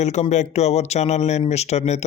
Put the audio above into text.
Welcome back to our channel. నేను mister నేత.